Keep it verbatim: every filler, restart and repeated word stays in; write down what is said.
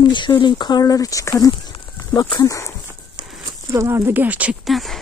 Şimdi şöyle yukarılara çıkalım. Bakın buralarda gerçekten.